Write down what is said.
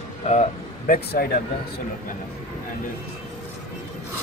Back side of the solar panel. And.